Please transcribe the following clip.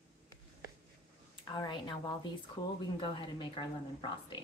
All right, now while these cool, we can go ahead and make our lemon frosting.